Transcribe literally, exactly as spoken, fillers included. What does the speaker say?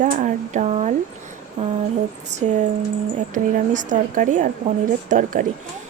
আর ডাল, আর হচ্ছে একটা নিরামিষ তরকারি আর পনিরের তরকারি।